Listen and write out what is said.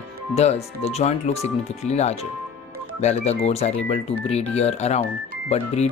Thus, the joint looks significantly larger. Velleda goats are able to breed year around, but breed